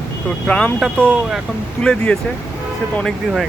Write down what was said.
তো ট্রামটা তো এখন তুলে দিয়েছে, সে তো অনেক দিন হয়ে।